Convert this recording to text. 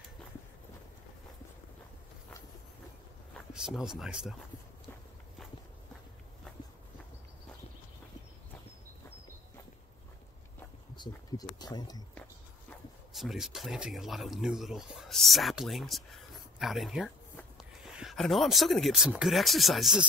Smells nice though. Looks like people are planting. Somebody's planting a lot of new little saplings out in here. I don't know. I'm still going to get some good exercise. This is